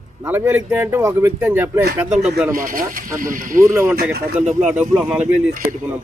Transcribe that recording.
40,000 ఇస్తే అంటే ఒక వ్యక్తి అని చెప్పలే, పెద్దల డబ్బులు అనమాట. ఊర్లో ఉంటాయి కదా పెద్దల డబ్బులు, ఆ డబ్బులు ఒక 40,000 తీసి పెట్టుకున్నాం.